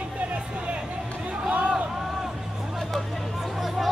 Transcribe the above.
Interesuje!